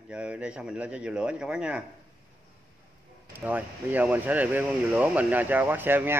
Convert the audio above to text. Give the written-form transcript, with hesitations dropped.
Giờ đây xong mình lên cho diều lửa nha các bác nha. Rồi bây giờ mình sẽ review con diều lửa mình cho các bác xem nha.